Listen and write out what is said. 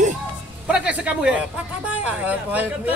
Pra que você quer mulher? É pra trabalhar, é pra comer.